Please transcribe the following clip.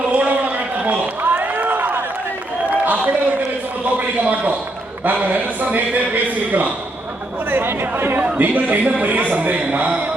ஓட ஓட விரட்ட போதும். அப்படி ஒரு வச்சு தோக்கடிக்க மாட்டோம். நாங்க நினைச்சா நேற்றே பேசி இருக்கலாம். எங்களுக்கு என்ன பெரிய சந்தேகம்னா,